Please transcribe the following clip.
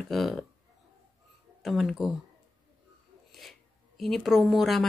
Ke temanku. Ini promo.